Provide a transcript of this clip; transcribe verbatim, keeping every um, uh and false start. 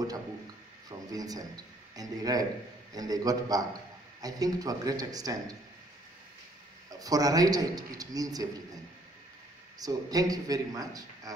A book from Vincent, and they read and they got back. I think to a great extent, for a writer, it, it means everything. So thank you very much. Uh,